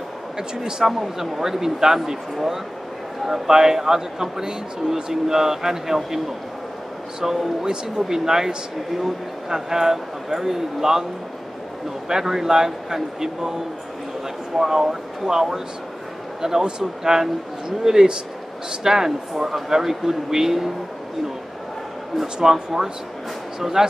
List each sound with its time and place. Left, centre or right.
0.4 s a man's voice: right
3.3 s speech: centre
12.1 s speech: centre
14.7 s a man's voice: centre
22.1 s speech: centre